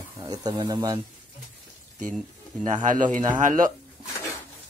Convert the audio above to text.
Nakita mo naman, hinahalo, hinahalo.